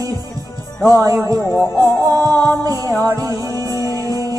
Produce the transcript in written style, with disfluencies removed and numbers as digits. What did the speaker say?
来我命里。